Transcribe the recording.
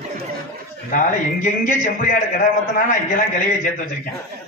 இந்த ஆளு எங்கெங்கே செம்பரியாடு கிடா மத்தனா இங்கெல்லாம் கிளவியை சேர்த்து வச்சிருக்கேன்.